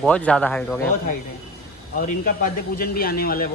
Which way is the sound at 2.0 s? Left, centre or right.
Left.